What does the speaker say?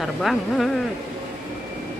Besar banget.